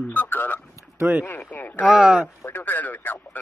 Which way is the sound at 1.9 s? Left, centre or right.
Centre.